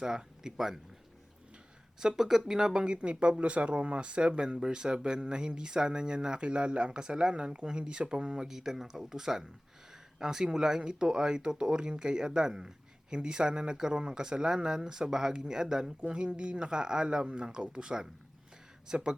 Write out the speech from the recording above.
Sa tipan. Sapagkat binabanggit ni Pablo sa Roma 7 verse 7 na hindi sana niya nakilala ang kasalanan kung hindi sa pamamagitan ng kautusan. Ang simulaing ito ay totoo rin kay Adan. Hindi sana nagkaroon ng kasalanan sa bahagi ni Adan kung hindi nakaalam ng kautusan. Sapagkat